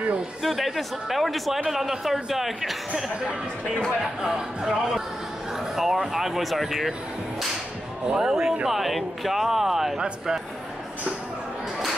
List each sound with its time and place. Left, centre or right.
0.4 s speech: centre
4.0 s speech: centre
8.0 s speech: centre